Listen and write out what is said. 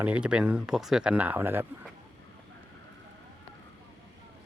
อันนี้ก็จะเป็นพวกเสื้อกันหนาวนะครับ